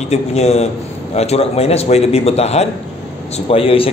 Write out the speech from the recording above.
Kita punya corak permainan supaya lebih bertahan, supaya saya.